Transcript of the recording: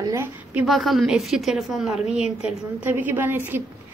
Bir bakalım eski telefonlar mı yeni telefon. Tabii ki ben eski.